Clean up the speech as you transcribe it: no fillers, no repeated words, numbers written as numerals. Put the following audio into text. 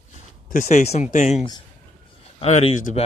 to say some things. I gotta use the bathroom.